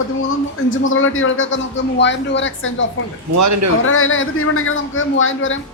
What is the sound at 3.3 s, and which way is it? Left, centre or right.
Speech, right.